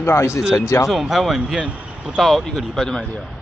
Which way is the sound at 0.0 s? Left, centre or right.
Left.